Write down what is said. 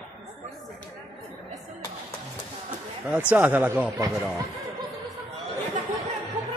Alzata la coppa però.